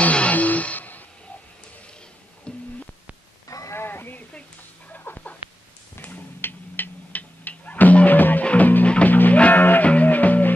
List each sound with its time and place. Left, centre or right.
0.0 s music: left
2.5 s busy signal: centre
3.4 s a sound: left
3.7 s a sound: left
4.9 s chicken: left
5.9 s cat: left
8.5 s music: left